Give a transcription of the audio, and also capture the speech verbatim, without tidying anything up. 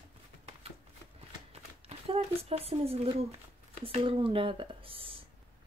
I feel like this person is a little, is a little nervous.